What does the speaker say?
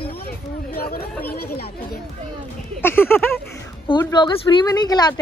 Food blogger free में खिलाती है। Food bloggers free में नहीं खिलाते।